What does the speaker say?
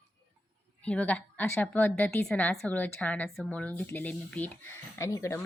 हे बघा, अशा पद्धतीचं ना सगळं छान असं मळून घेतलेलं आहे मी पीठ. आणि इकडं.